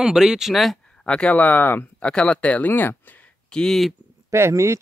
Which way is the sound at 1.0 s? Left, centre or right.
Centre.